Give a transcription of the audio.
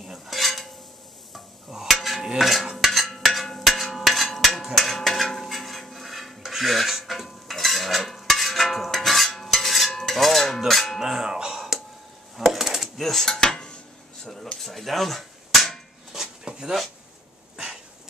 Oh, yeah. Okay. We just about got it all done now. I'll take this, set it upside down, pick it up.